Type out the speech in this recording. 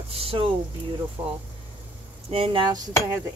So beautiful. And now since I have the